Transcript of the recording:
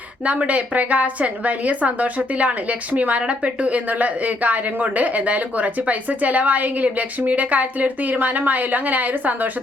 നമ്മുടെ പ്രകാശൻ വലിയ സന്തോഷത്തിലാണ് ലക്ഷ്മി മരണപ്പെട്ടു എന്നുള്ള കാര്യം കൊണ്ട്. എന്തായാലും കുറച്ച് പൈസ ചെലവായെങ്കിലും ലക്ഷ്മിയുടെ കാര്യത്തിലൊരു തീരുമാനമായല്ലോ, അങ്ങനെ ആ ഒരു സന്തോഷ.